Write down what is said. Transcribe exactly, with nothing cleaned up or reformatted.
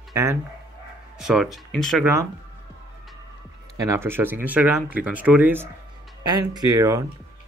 and search Instagram, and after searching Instagram, click on storage and clear on.